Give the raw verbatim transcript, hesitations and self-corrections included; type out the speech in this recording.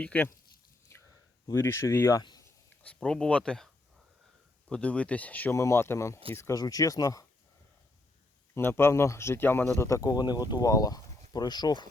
Вирішив і я спробувати, подивитись, що ми матимемо. І скажу чесно, напевно, життя мене до такого не готувало. Пройшов.